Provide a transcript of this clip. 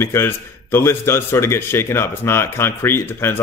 Because the list does sort of get shaken up. It's not concrete. It depends